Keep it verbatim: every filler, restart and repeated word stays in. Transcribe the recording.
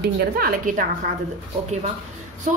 அப்படிங்கிறது அலோகேட் ஆகாதது, ஓகேவா? ஸோ.